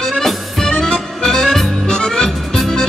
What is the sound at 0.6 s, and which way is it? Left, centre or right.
Accordion, centre.